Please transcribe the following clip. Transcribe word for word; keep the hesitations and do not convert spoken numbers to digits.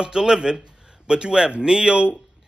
Delivered, but you have Neo.